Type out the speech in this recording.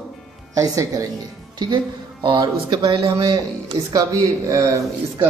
ऐसे करेंगे, ठीक है। और उसके पहले हमें इसका